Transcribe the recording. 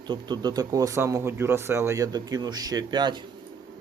Тобто до такого самого дюрасела я докину ще 5.